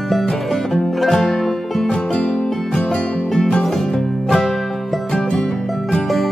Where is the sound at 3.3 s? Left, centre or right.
Left.